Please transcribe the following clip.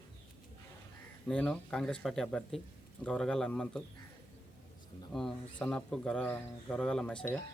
నేను కాంగ్రెస్ పార్టీ అభ్యర్థి గౌరగాల హనుమంతు, సన్నప్పు గౌరగాల మైసయ్య.